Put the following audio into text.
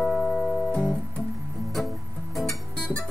(no speech)